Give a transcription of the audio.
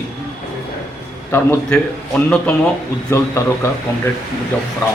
তার মধ্যে অন্যতম উজ্জ্বল তারকা কমরেড মুজাফফর।